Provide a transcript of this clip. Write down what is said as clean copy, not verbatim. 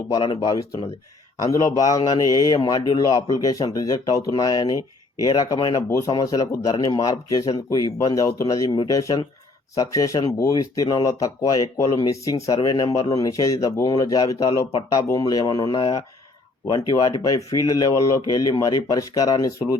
చూపాలని భావిస్తున్నది. అందులో భాగంగానే ఏ ఏ మాడ్యూల్లో అప్లికేషన్ రిజెక్ట్ అవుతున్నాయని, ఏ రకమైన భూ సమస్యలకు ధరణి మార్పు చేసేందుకు ఇబ్బంది అవుతున్నది, మ్యుటేషన్, సక్సెషన్, భూ విస్తీర్ణంలో తక్కువ ఎక్కువలు, మిస్సింగ్ సర్వే నెంబర్లు, నిషేధిత భూముల జాబితాలో పట్టా భూములు ఏమైనా ఉన్నాయా వంటి వాటిపై ఫీల్డ్ లెవెల్లోకి వెళ్ళి మరీ పరిష్కారాన్ని సులువు.